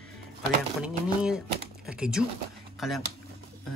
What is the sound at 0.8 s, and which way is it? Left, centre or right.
Speech, centre.